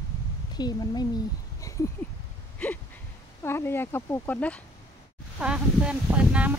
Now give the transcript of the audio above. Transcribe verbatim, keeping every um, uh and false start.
ที่มันไม่มี ว่าเดี๋ยวยายเขาปลูกก่อนเด้อ ป้าเพื่อนๆเปิดน้ำ